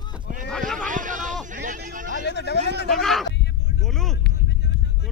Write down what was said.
Golu.